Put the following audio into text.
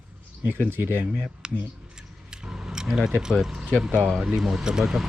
นี่ขึ้นสีแดงไหมครับนี่ เราจะเปิดเชื่อมต่อรีโมทกับรถก็